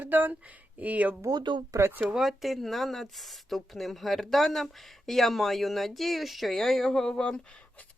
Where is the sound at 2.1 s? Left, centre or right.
Centre.